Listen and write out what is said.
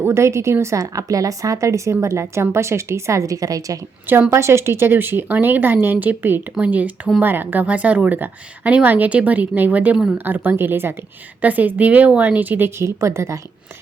उदयतिथीनुसार आपल्याला 7 डिसेंबरला चंपाषष्ठी साजरी करायची आहे. चंपाषष्ठीच्या दिवशी अनेक धान्यांचे पीठ म्हणजेच ठोंबारा, गव्हाचा रोडगा आणि वांग्याचे भरीत नैवेद्य म्हणून अर्पण केले जाते. तसेच दिवे ओवाळण्याची देखील पद्धत आहे.